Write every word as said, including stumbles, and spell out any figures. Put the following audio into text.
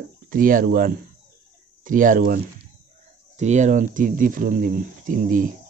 Three আর one, three আর one, three আর one, three দি পূরণ দিম, তিন দি।